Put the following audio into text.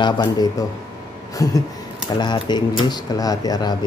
Laban dito. Kalahati English, kalahati Arabic.